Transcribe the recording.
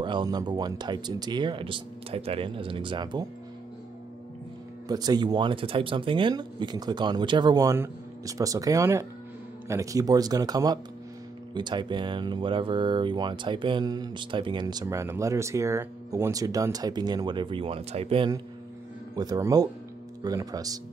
URL number 1 typed into here. I just typed that in as an example. But say you wanted to type something in, we can click on whichever one, just press OK on it, and a keyboard is going to come up. We type in whatever you want to type in, just typing in some random letters here. But once you're done typing in whatever you want to type in with the remote, we're going to press